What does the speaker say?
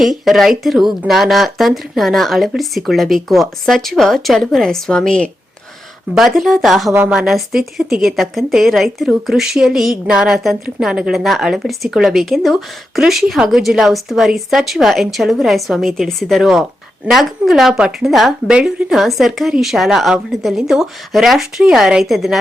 ರೈತರು ಜ್ಞಾನ ತಂತ್ರಜ್ಞಾನ ಅಳವಡಿಸಿಕೊಳ್ಳಬೇಕು: ಸಚಿವ ಚಲುವರಾಯಸ್ವಾಮಿ. ಬದಲಾದ ಹವಾಮಾನ ಸ್ಥಿತಿಗತಿಗೆ ತಕ್ಕಂತೆ ರೈತರು ಕೃಷಿಯಲ್ಲಿ ಜ್ಞಾನ ತಂತ್ರಜ್ಞಾನಗಳನ್ನು ಅಳವಡಿಸಿಕೊಳ್ಳಬೇಕೆಂದು ಕೃಷಿ ಹಾಗೂ ಜಿಲ್ಲಾ ಉಸ್ತುವಾರಿ ಸಚಿವ ಎನ್ ಚಲುವರಾಯಸ್ವಾಮಿ ತಿಳಿಸಿದರು. ನಾಗಮಂಗಲ ಪಟ್ಟಣದ ಬೆಳ್ಳೂರಿನ ಸರ್ಕಾರಿ ಶಾಲಾ ಆವರಣದಲ್ಲಿಂದು ರಾಷ್ಟ್ರೀಯ ರೈತ ದಿನ.